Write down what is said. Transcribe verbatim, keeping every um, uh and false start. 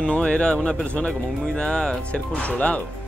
No era una persona como muy dada a ser controlado.